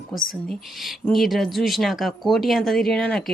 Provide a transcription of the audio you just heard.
వస్తుంది. ఇంక ఈ డ్రెస్ చూసినాక కోటి ఎంత తిరిగినా నాకు.